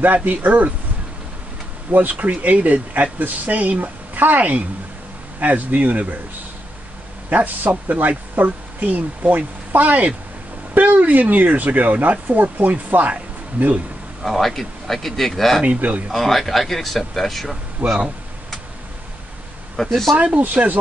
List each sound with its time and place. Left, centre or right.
0.0 s a woman's voice: right
1.9 s a woman's voice: right
7.2 s a woman's voice: right
14.2 s speech: centre
17.8 s a woman's voice: right
19.8 s speech: centre
20.3 s a woman's voice: right